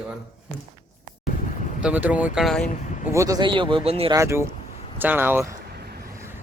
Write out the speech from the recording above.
તો મિત્રો, હું કણ આવીને ઊભો તો થઈ ગયો, ભાઈ બંની રાહ જોઉં, ચાણ આવે.